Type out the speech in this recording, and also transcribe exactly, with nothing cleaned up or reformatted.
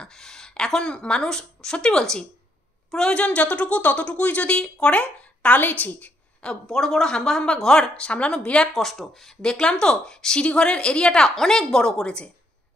এখন মানুষ, সত্যি বলছি, প্রয়োজন যতটুকু ততটুকুই যদি করে তাহলেই ঠিক। বড় বড় হাম্বা হাম্বা ঘর সামলানো বিরাট কষ্ট। দেখলাম তো সিঁড়িঘরের এরিয়াটা অনেক বড় করেছে।